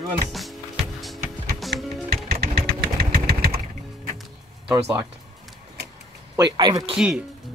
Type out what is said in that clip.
Door's locked. Wait, I have a key.